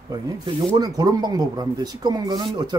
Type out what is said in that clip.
요거는 그런 방법으로 하면 돼. 시꺼먼 거는 어차피.